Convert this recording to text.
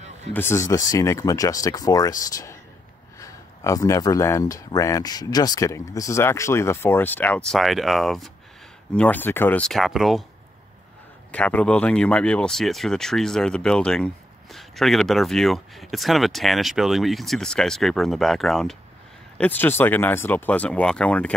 This is the scenic, majestic forest of Neverland Ranch. Just kidding. This is actually the forest outside of North Dakota's Capitol building. You might be able to see it through the trees there, the building. Try to get a better view. It's kind of a tannish building, but you can see the skyscraper in the background. It's just like a nice little pleasant walk. I wanted to